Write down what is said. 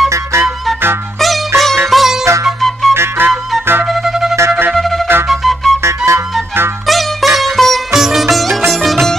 (no speech)